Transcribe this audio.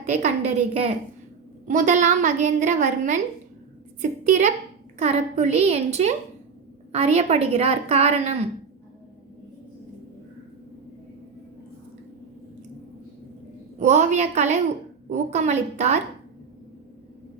கண்டறிக. முதலாம் மகேந்திரவர்மன் சித்திரக் கரப்புலி என்று அறியப்படுகிறார். காரணம்? ஓவியக்கலை ஊக்கமளித்தார்.